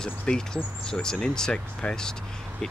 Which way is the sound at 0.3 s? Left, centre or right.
Left.